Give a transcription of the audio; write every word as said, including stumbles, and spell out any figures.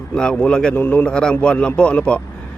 Na umulan nung, nung nakaraang buwan lang po, ano po.